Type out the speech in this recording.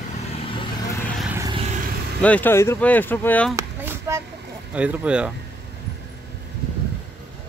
ಇಲ್ಲ, ಎಷ್ಟು? 5 ರೂಪಾಯಿ? ಎಷ್ಟು ರೂಪಾಯ? 5 ರೂಪಾಯಿ. 5 ರೂಪಾಯ?